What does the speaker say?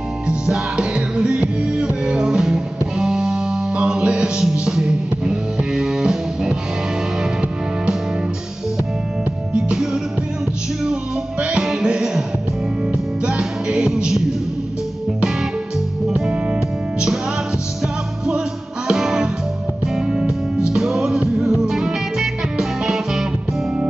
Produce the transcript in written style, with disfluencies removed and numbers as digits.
'Cause I ain't leaving unless you stay. You could have been true, baby. That ain't you. Tried to stop what I was going through.